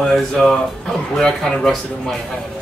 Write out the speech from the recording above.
Was where I kind of rested in my head.